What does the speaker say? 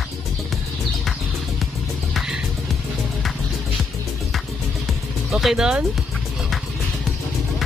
Okay doon?